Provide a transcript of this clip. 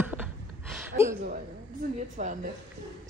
Also, Alter. Das sind wir zwei, ne?